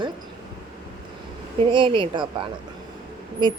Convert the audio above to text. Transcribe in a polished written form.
പിന്നെ ഏലയും ടോപ്പാണ്. വിത്ത്.